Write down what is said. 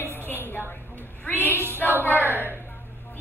His kingdom. Preach the word.